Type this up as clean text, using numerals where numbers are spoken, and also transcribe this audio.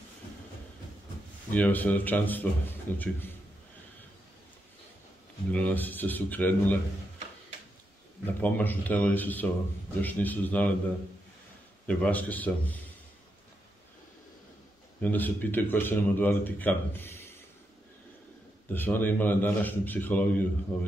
I evo svedočanstvo, znači, mironosice su krenule da pomažu telo Isusovo, još nisu znale da je vaskrsao. I onda se pitaju ko će nam odvaliti kamen. Da su one imale današnju psihologiju, ove